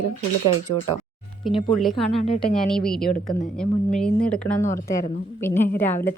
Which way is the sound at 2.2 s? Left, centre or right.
Left.